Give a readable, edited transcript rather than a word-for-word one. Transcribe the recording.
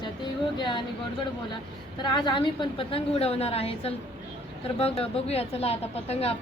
तिळगुळ घ्या आणि गोडगोड बोला. तर आज आम्ही पण पतंग उडवणार आहे. चल तर बघूया, चला आता पतंग.